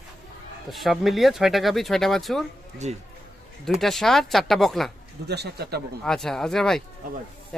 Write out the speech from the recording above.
তো সব মিলিয়ে 6টা গাভী, 6টা বাছুর, জি। 2টা ষাঁড়, 4টা বকনা। দুটা সাত চারটা বকনা। আচ্ছা আজগার ভাই। আবার।